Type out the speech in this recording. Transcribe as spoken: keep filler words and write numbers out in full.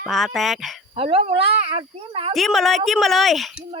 ปลาแตก เอาลงละเอาจิ้มเอา จิ้มมาเลยจิ้มมาเลย จิ้มมา